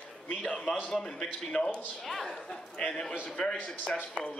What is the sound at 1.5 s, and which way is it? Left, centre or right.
Speech, left.